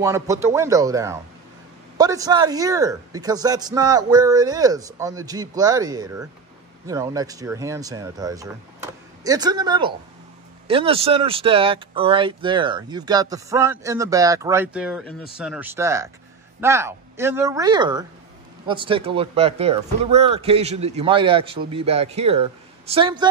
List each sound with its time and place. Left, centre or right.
0.0 s speech: centre